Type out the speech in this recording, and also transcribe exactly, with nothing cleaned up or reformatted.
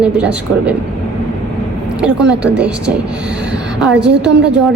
বিরাজ করবে, এরকম একটা দেশ চাই। আর যেহেতু আমরা জর্ডান।